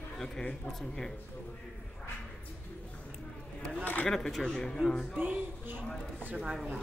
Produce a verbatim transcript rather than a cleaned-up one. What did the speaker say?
Okay, what's in here? I got a picture of you. Hold on. Bitch. Survival.